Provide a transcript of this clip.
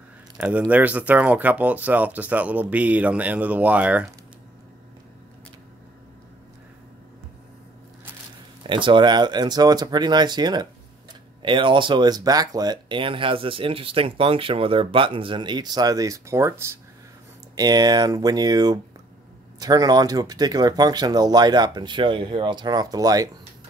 And then there's the thermocouple itself, just that little bead on the end of the wire. And so it's a pretty nice unit. It also is backlit and has this interesting function where there are buttons in each side of these ports. And when you turn it on to a particular function, they'll light up and show you. Here, I'll turn off the light.